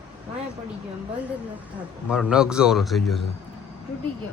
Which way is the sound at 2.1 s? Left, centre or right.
Centre.